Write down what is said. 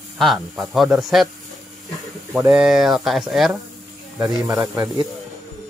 Han, pot holder set model KSR dari merek Red It.